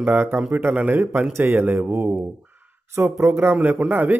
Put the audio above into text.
కంప్యూటర్లు అనేవి పనిచేయలేవు. So programme లేకుండా అవి.